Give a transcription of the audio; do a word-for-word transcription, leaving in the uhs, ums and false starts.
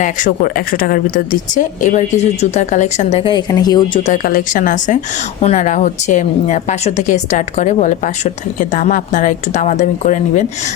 একশো একশো টাকার ভিতর দিচ্ছে। এবার কিছু জুতার কালেকশন দেখায়। এখানে হিউজ জুতার কালেকশন আছে। ওনারা হচ্ছে পাঁচশো থেকে স্টার্ট করে, বলে পাঁচশো থেকে দাম, আপনারা একটু দামাদামি করে নেবেন।